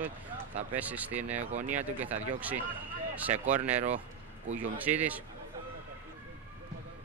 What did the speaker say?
Θα πέσει στην γωνία του και θα διώξει σε κόρνερ ο Κουγιουμτσίδης.